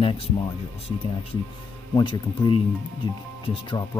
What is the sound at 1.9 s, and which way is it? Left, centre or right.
Speech, centre.